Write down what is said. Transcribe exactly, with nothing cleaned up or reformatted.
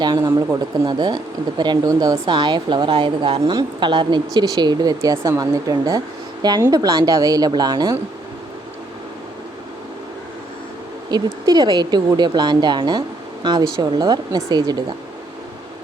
ആണ് നമ്മൾ കൊടുക്കുന്നത്. ഇതിപ്പോൾ രണ്ട് മൂന്ന് ദിവസം ആയ ഫ്ലവർ ആയത് കാരണം കളറിന് ഇച്ചിരി ഷെയ്ഡ് വ്യത്യാസം വന്നിട്ടുണ്ട്. രണ്ട് പ്ലാന്റ് അവൈലബിൾ ആണ്. ഇത് ഇത്തിരി റേറ്റ് കൂടിയ പ്ലാന്റാണ്. ആവശ്യമുള്ളവർ മെസ്സേജ് ഇടുക.